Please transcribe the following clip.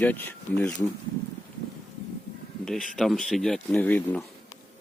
Сидять внизу. Десь там сидять, не видно.